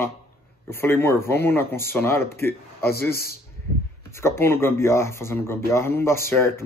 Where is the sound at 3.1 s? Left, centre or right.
Left.